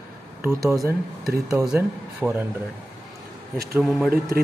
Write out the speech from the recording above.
2000, 3400. ಎಷ್ಟು ರಿಮೂವ್ ಮಾಡಿ? ತ್ರೀ.